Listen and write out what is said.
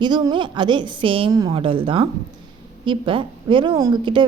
இதுவுமே அதே same model தான். இப்போ வெறும் உங்ககிட்ட.